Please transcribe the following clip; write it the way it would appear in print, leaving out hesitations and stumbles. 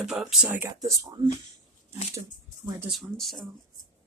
Up, so I got this one. I have to wear this one, so.